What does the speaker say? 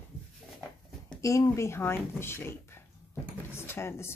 In behind the sheep. Just turn this